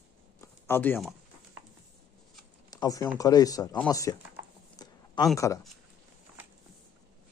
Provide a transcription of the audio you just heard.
Adıyaman, Afyonkarahisar, Amasya, Ankara.